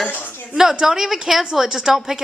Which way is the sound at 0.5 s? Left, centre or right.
Centre.